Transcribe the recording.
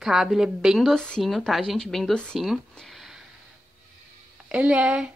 Ele é bem docinho, tá, gente? Bem docinho. Ele é